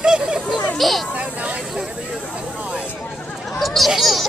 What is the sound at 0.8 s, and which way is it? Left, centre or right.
Speech, centre.